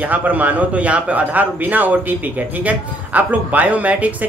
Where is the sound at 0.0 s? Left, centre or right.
Right.